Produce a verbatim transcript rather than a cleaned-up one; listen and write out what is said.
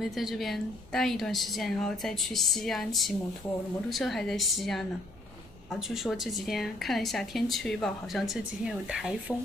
会在这边待一段时间，然后再去西安骑摩托。我的摩托车还在西安呢。啊，据说这几天看了一下天气预报，好像这几天有台风。